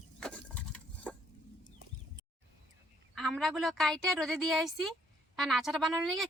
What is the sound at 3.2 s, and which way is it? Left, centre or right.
A woman's voice, centre.